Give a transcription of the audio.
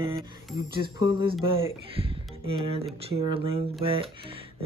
You just pull this back and the chair leans back.